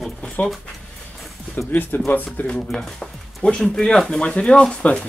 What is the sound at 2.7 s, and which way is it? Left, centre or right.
Speech, centre.